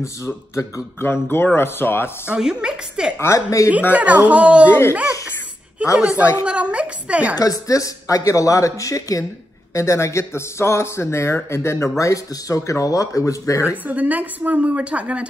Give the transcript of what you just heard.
The Gongora sauce. Oh, you mixed it. I made my own dish. He did a whole mix. He did his own little mix there. Because this, I get a lot of chicken, and then I get the sauce in there, and then the rice to soak it all up. It was very... So the next one we were going to